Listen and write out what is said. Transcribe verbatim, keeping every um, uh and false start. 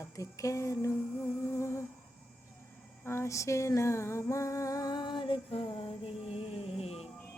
কেন আসে না আমার ঘরে?